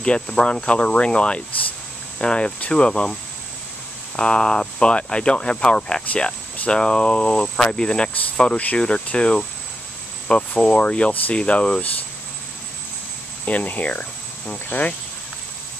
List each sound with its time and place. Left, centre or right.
0.0 s speech: left
4.2 s speech: centre
13.5 s speech: left